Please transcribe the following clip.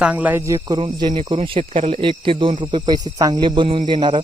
चांगलं आहे, जेणेकरून शेतकऱ्याला 1 ते 2 रुपये पैसे चांगले बनवून देणारं.